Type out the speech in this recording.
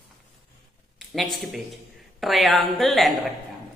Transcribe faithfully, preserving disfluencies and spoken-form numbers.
Next page, triangle and rectangle.